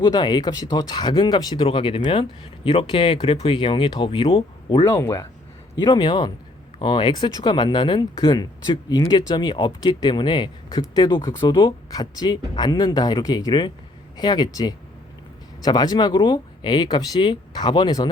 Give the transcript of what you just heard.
보다 a 값이 더 작은 값이 들어가게 되면 이렇게 그래프의 개형이 더 위로 올라온 거야. 이러면 x축과 만나는 근, 즉 임계점이 없기 때문에 극대도 극소도 같지 않는다, 이렇게 얘기를 해야겠지. 자, 마지막으로 a 값이 다번에서는.